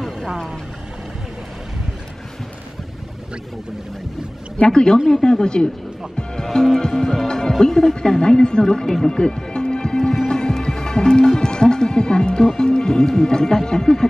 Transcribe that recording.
104m50。ウィンドファクターマイナスの6.6。ファースト、セカンド、トータルが108。